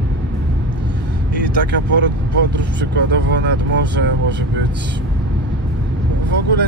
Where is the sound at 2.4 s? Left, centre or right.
Right.